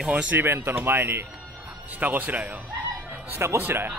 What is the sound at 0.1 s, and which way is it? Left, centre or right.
Speech, right.